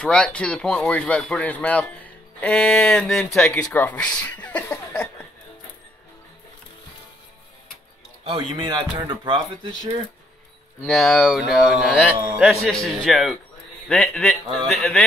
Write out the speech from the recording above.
Right to the point where he's about to put it in his mouth, and then take his crawfish. Oh, you mean I turned a profit this year? No, no, no. That's just a joke.